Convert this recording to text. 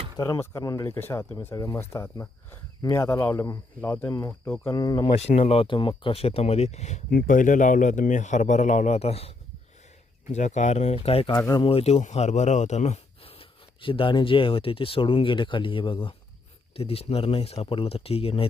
तर नमस्कार मंडळी, कशा आहात तुम्ही? सगळे मस्त आहात ना? मी आता लावतो मग टोकन मशीन लावतो मक्का शेतामध्ये. मी पहिलं लावलं होतं, मी हरभरा लावला होता. ज्या काही कारणामुळे तो हरभरा होता ना, त्याचे दाणे जे होते ते सोडून गेले खाली. हे बघा, ते दिसणार नाही. सापडलं तर ठीक आहे, नाही.